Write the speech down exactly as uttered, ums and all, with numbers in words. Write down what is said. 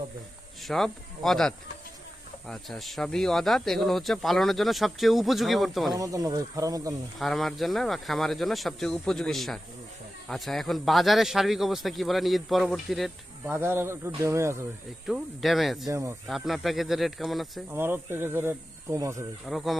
সব অদাঁত। আচ্ছা, সবই অদাঁত। এগুলো হচ্ছে পালনের জন্য সবচেয়ে উপযোগী বর্তমানে। ফার্মের জন্য ভাই, ফার্মের জন্য। ফার্মার জন্য বা খামারের জন্য সবচেয়ে উপযোগী সার। আচ্ছা, এখন বাজারের সার্বিক অবস্থা কি বলেন, ঈদ পরবর্তী রেট? বাজার একটু ড্যামে আছে ভাই। একটু ড্যামেজ। ড্যাম আছে। আপনার প্যাকেজের রেট কেমন আছে? আমারও প্যাকেজের রেট কম আছে ভাই। আরো কম।